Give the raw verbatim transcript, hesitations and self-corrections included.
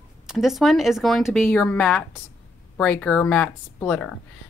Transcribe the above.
This one is going to be your mat breaker, mat splitter.